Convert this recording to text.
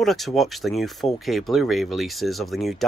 Order to watch the new 4K Blu-ray releases of the new